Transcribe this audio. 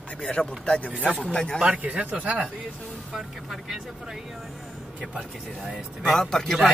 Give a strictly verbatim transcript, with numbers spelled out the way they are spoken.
Ay, mira esa montaña, mira la montaña. Esto es como un parque, ¿cierto, Sara? Sí, eso es un parque, parquese por ahí, a ver. ¿Qué parque será este? Ve, Ah, parque y la